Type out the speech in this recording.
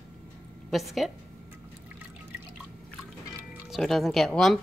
Whisk it so it doesn't get lumpy.